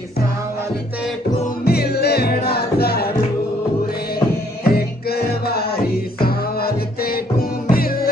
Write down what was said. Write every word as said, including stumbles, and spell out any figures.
सावल ते को मिलना जरूर, एक बारी सावल ते को मिल।